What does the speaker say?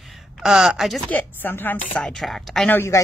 I just get sometimes sidetracked. I know you guys